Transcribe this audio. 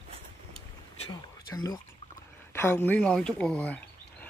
Trời, chăn nước. Thao nghỉ ngơi chút rồi.